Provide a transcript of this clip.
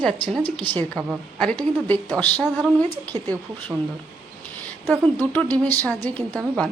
যাচ্ছে না যে কিসের কাবাব। আর এটা কিন্তু দেখতে অসাধারণ হয়েছে, খেতেও খুব সুন্দর। তো এখন দুটো ডিমের সাহায্যে কিন্তু আমি।